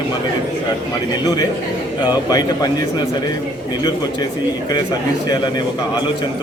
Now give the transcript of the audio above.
మాది నెల్లూరే. బయట పనిచేసినా సరే నెల్లూరుకి వచ్చేసి ఇక్కడే సర్వీస్ చేయాలనే ఒక ఆలోచనతో.